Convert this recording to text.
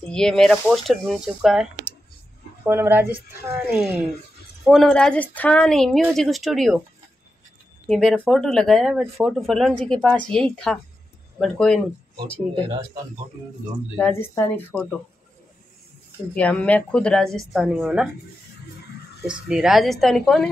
ये मेरा पोस्टर बन चुका है, पूनम राजस्थानी, पूनम राजस्थानी म्यूजिक स्टूडियो। ये मेरा फोटो लगाया है, बट फोटो फलान जी के पास यही था, बट कोई नहीं, ठीक है। राजस्थानी फोटो, क्योंकि मैं खुद राजस्थानी हूँ ना, इसलिए राजस्थानी कौन है।